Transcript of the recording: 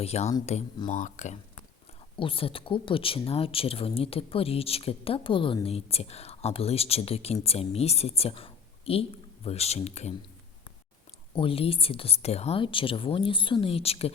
Троянди, маки. У садку починають червоніти порічки та полуниці, а ближче до кінця місяця і вишеньки. У лісі достигають червоні сунички.